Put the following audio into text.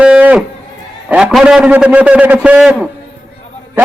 এখনো নিজেদের নিয়ত রেখেছেন।